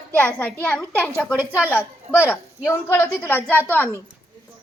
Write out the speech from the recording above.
त्यासाठी आम्ही त्यांच्याकडे चालत. बरं, येऊन कळवते तुला, जातो आम्ही.